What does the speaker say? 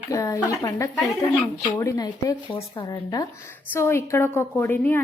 ఈ పండగకి అయితే మనం కోడిని అయితే కోస్తారంట. సో ఇక్కడ ఒక కోడిని.